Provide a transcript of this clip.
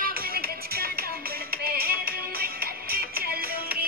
गज का दामन पैर मटक चलूंगी।